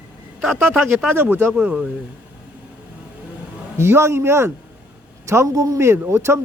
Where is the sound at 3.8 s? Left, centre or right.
Right.